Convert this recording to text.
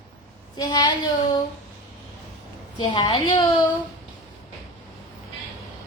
Say hello. Say hello.